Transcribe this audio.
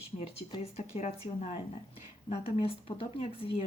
Śmierci. To jest takie racjonalne. Natomiast podobnie jak zwierzę,